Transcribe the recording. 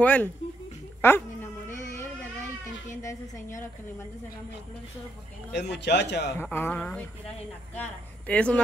Joel. ¿Ah? Me enamoré de él, ¿verdad? Y que entienda a esa señora que le manda ese ramo de flores solo porque no Es muchacha. Ah. No se lo puede tirar en la cara. Es una